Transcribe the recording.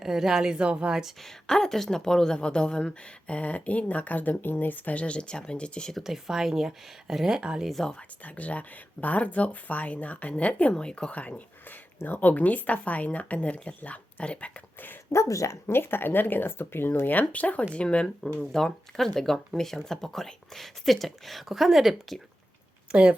Realizować, ale też na polu zawodowym i na każdym innej sferze życia będziecie się tutaj fajnie realizować. Także bardzo fajna energia, moi kochani. No, ognista, fajna energia dla rybek. Dobrze, niech ta energia nas tu pilnuje. Przechodzimy do każdego miesiąca po kolei. Styczeń. Kochane rybki.